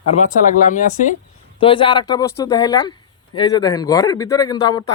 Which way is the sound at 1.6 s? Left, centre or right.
Left.